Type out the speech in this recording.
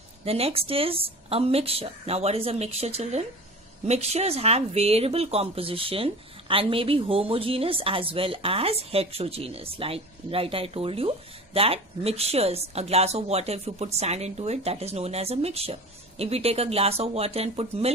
The next is a mixture. Now what is a mixture, children? Mixtures have variable composition and may be homogeneous as well as heterogeneous. Like, right, I told you that mixtures, a glass of water, if you put sand into it, that is known as a mixture. If we take a glass of water and put milk